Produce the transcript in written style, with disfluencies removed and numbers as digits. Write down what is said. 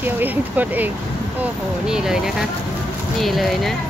คี่ยวเองทดเอง โอ้โห นี่เลยนะคะ นี่เลยนะ